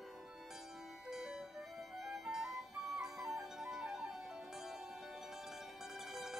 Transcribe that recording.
(no speech)